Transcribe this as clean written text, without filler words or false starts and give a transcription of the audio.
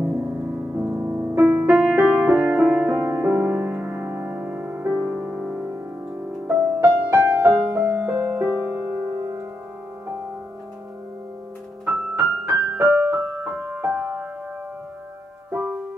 (no speech)